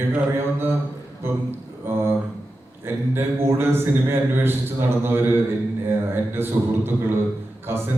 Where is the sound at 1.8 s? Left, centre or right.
Right.